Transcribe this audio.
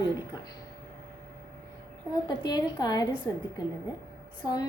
പിടിക്കാം. അത് പ്രത്യേക കാര്യം ശ്രദ്ധിക്കേണ്ടത്, സ്വന്തം.